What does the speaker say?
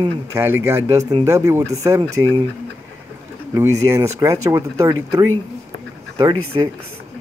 Cali Guy Dustin W with the 17. Louisiana Scratcher with the 33, 36.